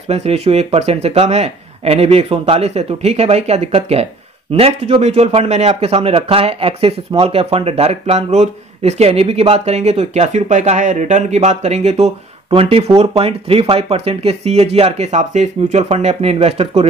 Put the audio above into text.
Expense ratio 1% से कम है, NAV 139 है, तो ठीक है भाई, क्या दिक्कत क्या है। नेक्स्ट जो म्यूचुअल फंड मैंने आपके सामने रखा है Axis small cap fund direct plan growth, इसके NAV की बात करेंगे तो 81 रुपए का है। रिटर्न की बात करेंगे तो 24.35% के CAGR के हिसाब से इस म्यूचुअल फंड ने अपने इन्वेस्टर्स को।